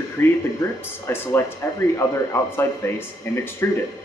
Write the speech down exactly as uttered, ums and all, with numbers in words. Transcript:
To create the grips, I select every other outside face and extrude it.